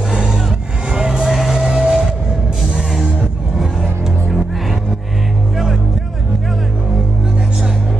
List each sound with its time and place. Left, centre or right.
0.1 s music: right
1.3 s music: centre
1.6 s vehicle: centre